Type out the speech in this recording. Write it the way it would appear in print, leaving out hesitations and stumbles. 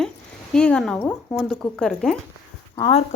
ಈಗ ನಾವು ಒಂದು ಕುಕ್ಕರ್ಗೆ 6.